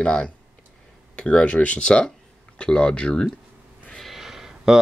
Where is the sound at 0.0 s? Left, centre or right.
Centre.